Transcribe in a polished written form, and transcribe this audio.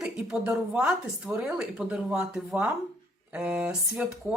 І подарувати, створили і подарувати вам святковий.